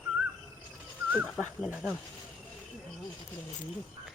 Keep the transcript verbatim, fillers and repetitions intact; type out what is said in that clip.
বাবা, মেলা দাম।